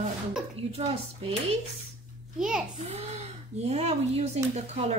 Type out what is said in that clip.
You draw a space? Yes. Yeah, we're using the color.